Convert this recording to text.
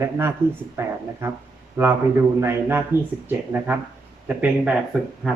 และหน้าที่ 18 นะครับ เราไปดูในหน้าที่ 17 นะครับ จะเป็นแบบฝึกหัด